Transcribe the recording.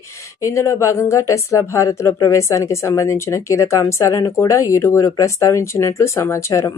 ఇందులో భాగంగా టెస్లా భారత్లో ప్రవేశానికి సంబంధించిన కీలక అంశాలను కూడా ఇరువురు ప్రస్తావించినట్లు సమాచారం.